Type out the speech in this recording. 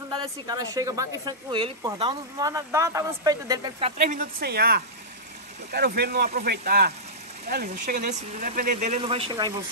Desse cara chega, bate em frente com ele, porra, dá uma tapa nos peitos dele pra ele ficar 3 minutos sem ar. Eu quero ver ele não aproveitar. É, Lisa, chega nesse, se depender dele, ele não vai chegar em você.